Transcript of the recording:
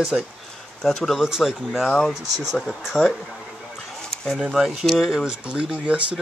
Like, that's what it looks like now. It's just like a cut. And then right here, it was bleeding yesterday.